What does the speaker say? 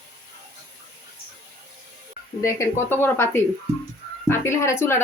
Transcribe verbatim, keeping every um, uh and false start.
দেখেন কত বড় পাতিল, পাতিল হারে চুলাটা।